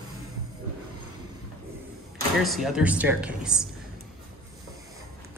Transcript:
Here's the other staircase.